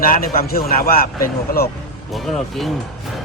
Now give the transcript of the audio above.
น้าในความเชื่อของน้าว่าเป็นหัวกะโหลก หัวกะโหลกจริง